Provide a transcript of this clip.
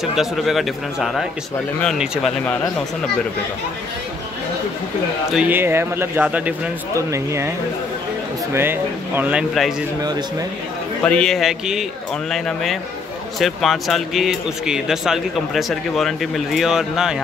सिर्फ 10 रुपये का डिफरेंस आ रहा है इस वाले में, और नीचे वाले में आ रहा है 990 रुपये का। तो ये है, मतलब ज़्यादा डिफरेंस तो नहीं है उसमें ऑनलाइन प्राइजेज़ में और इसमें, पर ये है कि ऑनलाइन हमें सिर्फ 5 साल की, उसकी 10 साल की कंप्रेसर की वारंटी मिल रही है, और ना।